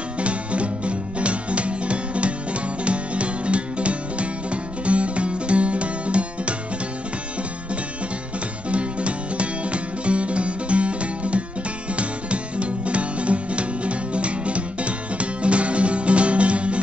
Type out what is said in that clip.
(no speech)